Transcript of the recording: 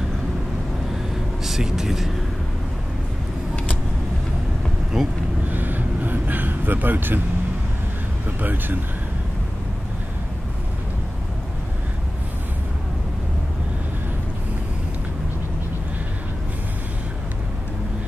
Seated. Oh, verboten, verboten.